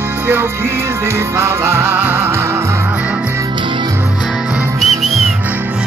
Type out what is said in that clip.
Que eu quis lhe falar.